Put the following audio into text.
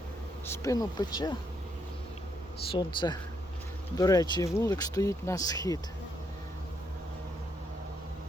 Спину пече сонце. До речі, вулик стоїть на схід.